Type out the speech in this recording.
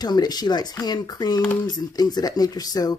Told me that she likes hand creams and things of that nature. So